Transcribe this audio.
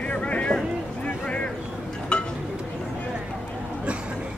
Here, right here. Right here.